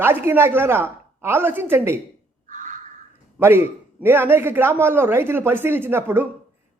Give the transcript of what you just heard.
రాజకీయ నాయకులారా ఆలోచించండి. మరి నేను అనేక గ్రామాల్లో రైతులు పరిశీలించినప్పుడు